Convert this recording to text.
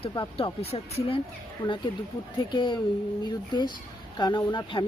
প্রাপ্ত অফিসার ছিলেন, ওনাকে দুপুর থেকে নিরুদ্দেশ, কারণ ওনার ফ্যামিলি।